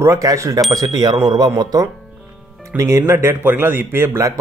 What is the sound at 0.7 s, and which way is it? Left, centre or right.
A man's voice, right.